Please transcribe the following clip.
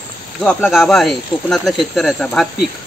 जो आपला गाभा आहे कोकणातल्या शेतकऱ्याचा भात पीक.